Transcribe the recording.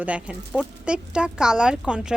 দেখেন প্রত্যেকটা colour contrast.